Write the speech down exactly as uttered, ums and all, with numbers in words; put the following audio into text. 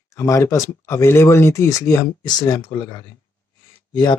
हमारे पास अवेलेबल नहीं थी, इसलिए हम इस रैम को लगा रहे हैं। ये आप।